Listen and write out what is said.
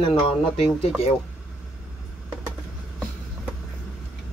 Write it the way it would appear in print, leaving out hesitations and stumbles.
Nó tiêu chứ chịu.